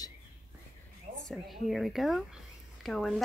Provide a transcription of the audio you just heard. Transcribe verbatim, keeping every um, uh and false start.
So here we go, going